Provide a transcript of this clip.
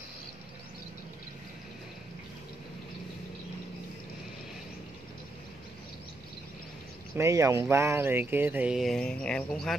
Mấy dòng va thì kia thì em cũng hết.